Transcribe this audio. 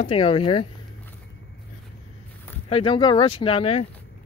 Nothing over here. Hey, don't go rushing down there.